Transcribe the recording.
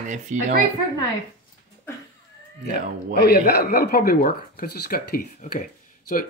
If you don't. A grapefruit knife. No way. Oh yeah, that'll probably work because it's got teeth. Okay, so.